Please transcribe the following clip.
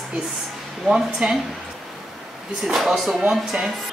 Is 1/10. This is also 1/10.